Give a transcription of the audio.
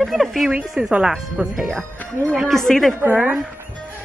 It's been a few weeks since I last was here. You can see they've grown.